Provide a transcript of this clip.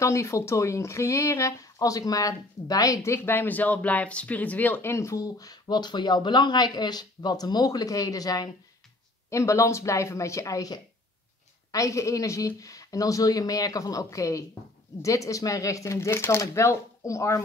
Kan die voltooiing creëren als ik maar dicht bij mezelf blijf, spiritueel invoel wat voor jou belangrijk is, wat de mogelijkheden zijn. In balans blijven met je eigen energie. En dan zul je merken van oké, dit is mijn richting, dit kan ik wel omarmen.